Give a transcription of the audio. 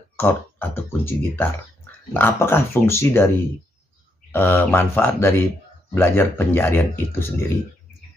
chord atau kunci gitar. Nah, apakah fungsi dari manfaat dari belajar penjarian itu sendiri?